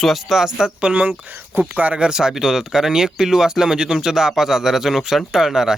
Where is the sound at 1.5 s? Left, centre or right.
Right.